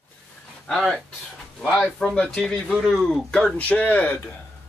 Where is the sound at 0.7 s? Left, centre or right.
Centre.